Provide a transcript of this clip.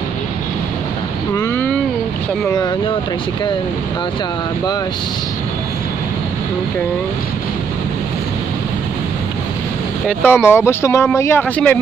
Sa mga ano, tricycle, sa bus. Okay. Ito, maubos to mamaya kasi may